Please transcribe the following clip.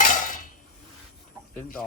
Tính.